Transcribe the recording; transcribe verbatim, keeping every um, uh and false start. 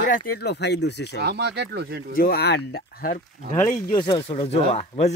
એટલો ફાયદો છે સાહેબ. આમાં કેટલો છે? જો આ ઢળી ગયો છે થોડો, જો આ.